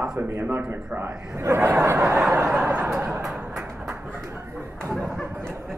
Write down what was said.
Laugh at me, I'm not going to cry.